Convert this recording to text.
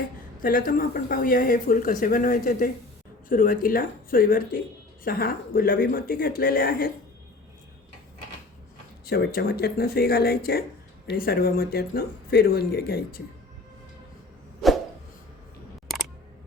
चला तर मग आपण पाहूया हे फूल कसे बनवायचे ते. सुरुवातीला सुईवरती 6 गुलाबी मोती घेतलेले आहेत. शेवटच्या मोत्यातनं सुई घालायचे आणि सर्व मोत्यातनं फिरवून घ्यायचे.